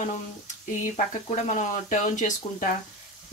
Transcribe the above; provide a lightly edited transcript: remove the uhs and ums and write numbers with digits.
మనం ఈ పక్కకు కూడా మనం టర్న్ చేసుకుంటా.